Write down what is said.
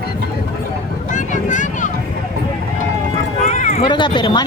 முருகப்பெருமான்.